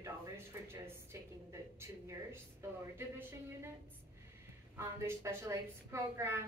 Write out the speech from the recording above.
For just taking the 2 years, the lower division units. There's specialized programs.